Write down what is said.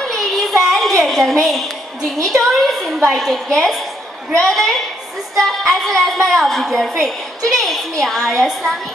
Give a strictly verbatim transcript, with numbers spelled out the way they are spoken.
Ladies and gentlemen, dignitaries, invited guests, brother, sister, as well as my lovely dear friend. Today it's me, Arya Islami.